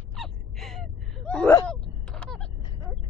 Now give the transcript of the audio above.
우와.